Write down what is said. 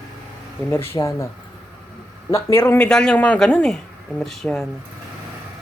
Emerciana. Na, merong medalyang mga ganun eh. Emerciana.